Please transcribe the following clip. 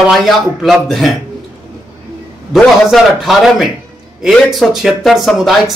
दवाइयां उपलब्ध हैं। 2018 में 176 सामुदायिक।